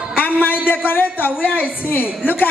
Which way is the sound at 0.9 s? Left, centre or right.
Left.